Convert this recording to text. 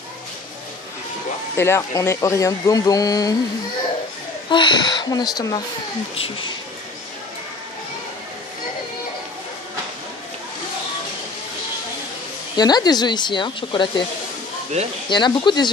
Et là, on est au rayon de bonbons. Ah, mon estomac me tue. Il y en a des œufs ici, hein, chocolatés. Il y en a beaucoup des œufs.